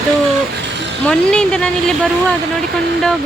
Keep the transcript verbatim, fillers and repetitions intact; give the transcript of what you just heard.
ಅದು ಮೊನ್ನೆಯಿಂದ ನಾನು ಇಲ್ಲಿ ಬರುವಾಗ ನೋಡಿಕೊಂಡು.